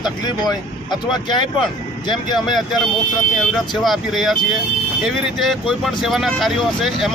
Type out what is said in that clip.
તકલીફ હોય અથવા ક્યાંય પણ, જેમ કે અમે અત્યારે મોક્ષરથની અવિરત સેવા આપી રહ્યા છીએ, એવી રીતે કોઈ પણ સેવાના કાર્યો હશે એમાં.